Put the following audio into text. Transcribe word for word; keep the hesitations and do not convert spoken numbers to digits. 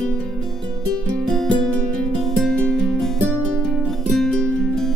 (no speech)